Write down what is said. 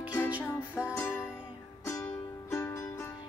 Catch on fire.